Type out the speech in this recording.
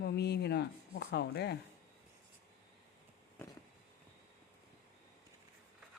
บ่มีพี่น้องบ่เข้าเด้อ